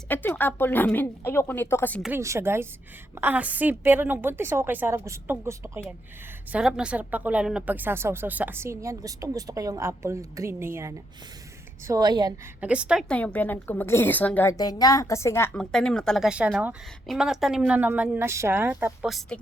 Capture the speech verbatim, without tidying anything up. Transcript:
Ito yung apple namin. Ayoko nito kasi green siya, guys. Maasim. Pero nung buntis ako kay Sarah, gustong gusto ko yan. Sarap na sarap ako lalo na pagsasawsaw sa asin yan. Gustong gusto ko yung apple green na yan. So, ayan. Nag-start na yung biyanan ko maglinis ng garden niya. Kasi nga, magtanim na talaga siya, no? May mga tanim na naman na siya. Tapos,